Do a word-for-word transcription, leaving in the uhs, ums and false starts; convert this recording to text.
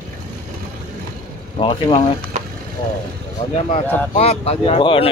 Makasih Mang ya. Oh, pokoknya mah cepat aja. Wah,